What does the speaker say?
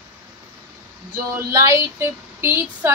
जो light peach सा।